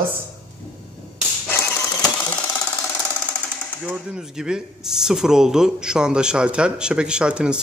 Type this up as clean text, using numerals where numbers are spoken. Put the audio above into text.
Gördüğünüz gibi sıfır oldu şu anda şalter. Şebeke şalterinin.